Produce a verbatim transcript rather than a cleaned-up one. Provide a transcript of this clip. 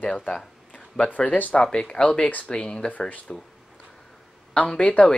Delta. But for this topic, I'll be explaining the first two. Ang beta wave.